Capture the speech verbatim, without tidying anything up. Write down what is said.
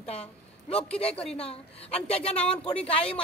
लोक कितें करिना आनी तेज्या नांवान कोणी गाळी.